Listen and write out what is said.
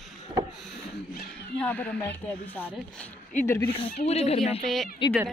यहाँ पर हम बैठते हैं अभी सारे। इधर भी दिखा पूरे घर में, इधर।